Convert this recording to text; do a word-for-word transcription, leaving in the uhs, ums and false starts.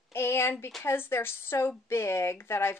And because they're so big that I've